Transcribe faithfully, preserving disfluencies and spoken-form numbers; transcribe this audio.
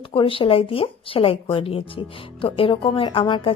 করে সেলাই দিয়ে সেলাই করে নিয়েছি। তো এরকমের আমার কাছে।